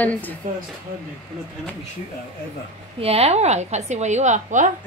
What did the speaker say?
And for the first time they've won a penalty shootout ever. Yeah, all right. Can't see where you are. What?